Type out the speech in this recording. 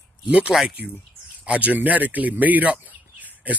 Look like you, are genetically made up as